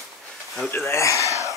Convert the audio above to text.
Out of there.